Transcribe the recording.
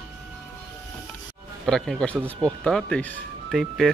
Para quem gosta dos portáteis, tem